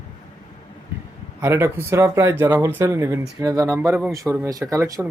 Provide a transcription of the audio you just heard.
আর এটা খুচরা প্রাইস, যারা হোলসেলে নেবেন স্ক্রিনে দেওয়া নাম্বার এবং শোরুমে এসে কালেকশন।